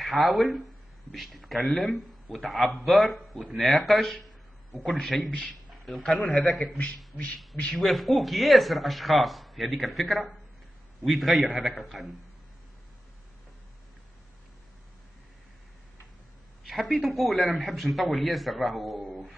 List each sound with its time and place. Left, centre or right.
0.0 s a man's voice: centre
5.7 s a sound: centre
6.0 s a man's voice: centre
7.8 s a man's voice: centre
16.6 s a man's voice: centre